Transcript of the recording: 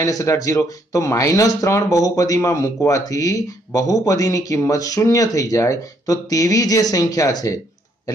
-18 0. તો -3 બહુપદીમાં મૂકવાથી બહુપદીની કિંમત શૂન્ય થઈ જાય, તો તેવી જે સંખ્યા છે.